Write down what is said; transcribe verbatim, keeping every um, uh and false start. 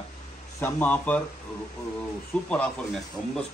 செம்ம offer, super ஆஃபருங்க. ரொம்ப.